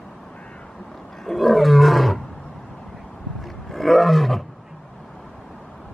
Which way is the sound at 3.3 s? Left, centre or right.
Centre.